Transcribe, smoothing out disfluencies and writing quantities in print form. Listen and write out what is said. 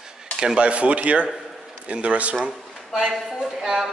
Can buy food here in the restaurant? Buy food.